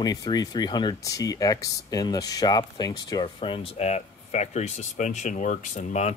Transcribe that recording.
23 300TX in the shop, thanks to our friends at Factory Suspension Works in